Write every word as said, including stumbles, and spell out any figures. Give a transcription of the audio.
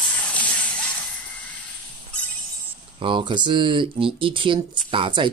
好，可是你一天打再。